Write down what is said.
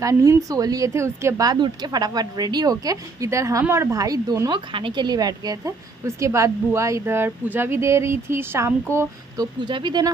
नींद सो लिए थे। उसके बाद उठ के फटाफट रेडी होके इधर हम और भाई दोनों खाने के लिए बैठ गए थे। उसके बाद बुआ इधर पूजा भी दे रही थी शाम को, तो पूजा भी देना।